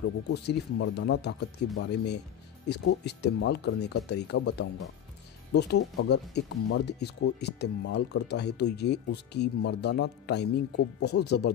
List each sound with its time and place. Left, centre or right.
0.3 s speech: left